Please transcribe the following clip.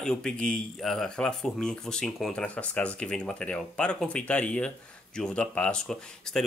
Eu peguei aquela forminha que você encontra nessas casas que vende material para confeitaria de ovo da Páscoa. Estarei